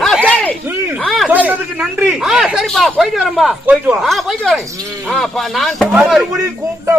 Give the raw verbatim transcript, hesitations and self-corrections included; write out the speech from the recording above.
ஆ, சரி. ம், ஆ, சரி. சொன்னதுக்கு நன்றி. ஆ, சரிப்பா, போயிட்டு வரேன்பா. போயிட்டு வா. ஆ, போயிட்டு வரேன். ஆ, பா, நான் சொன்ன மாதிரி. மறுபடியும் கூப்பிட்டா.